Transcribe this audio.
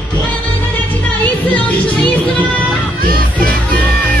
朋友们，大家知道一字龙是什么意思吗？